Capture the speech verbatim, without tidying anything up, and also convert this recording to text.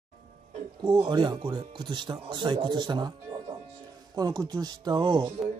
こうあるやん、これ靴下、臭い靴下な。この靴下を。